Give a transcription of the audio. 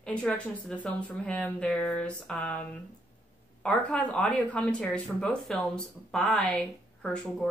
Introductions to the films from him. There's archive audio commentaries from both films by Herschell.